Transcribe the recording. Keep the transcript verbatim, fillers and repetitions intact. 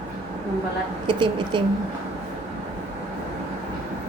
Yung balat. Itim-itim.